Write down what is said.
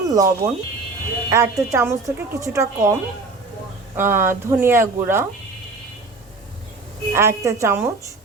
লবণ একটা চামচ থেকে কিছুটা কম, ধনিয়া গুঁড়া একটা চামচ।